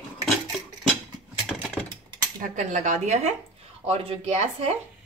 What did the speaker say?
ढक्कन लगा दिया है और जो गैस है।